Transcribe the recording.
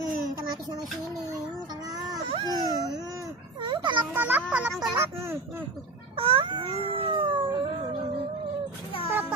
Kamatis na may sili. Sarap. Talap, talap, talap, talap. Sarap.